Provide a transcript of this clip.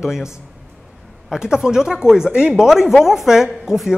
Montanhas. Aqui está falando de outra coisa. Embora envolva fé, confiança.